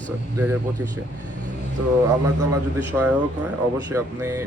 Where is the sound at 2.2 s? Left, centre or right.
Right.